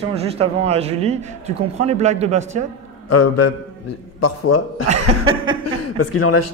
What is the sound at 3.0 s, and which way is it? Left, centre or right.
A man's voice, left.